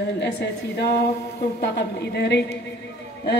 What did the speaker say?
الأساتذة، كل الطاقم الإداري.